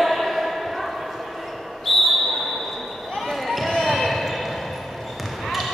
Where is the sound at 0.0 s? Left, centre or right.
Centre.